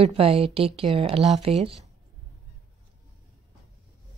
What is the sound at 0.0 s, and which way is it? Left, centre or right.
Speech, right.